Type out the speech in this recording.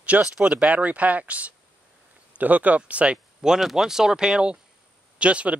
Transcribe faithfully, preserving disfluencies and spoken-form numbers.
just for the battery packs to hook up, say, one, one solar panel just for the